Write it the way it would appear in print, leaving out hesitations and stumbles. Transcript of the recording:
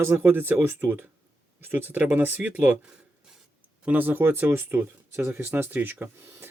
Знаходиться ось тут. Ось тут це треба на світло. Вона знаходиться ось тут. Це захисна стрічка.